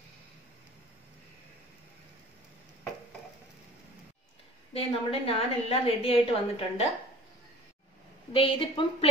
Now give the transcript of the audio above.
നമ്മുടെ നാനെല്ലാം റെഡി ആയിട്ട് വന്നിട്ടുണ്ട്. ഇതിപ്പം.